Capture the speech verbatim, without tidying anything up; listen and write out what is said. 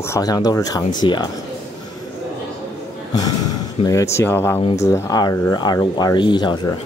好像都是长期啊。每月七号发工资，二十、二十五、二十一小时。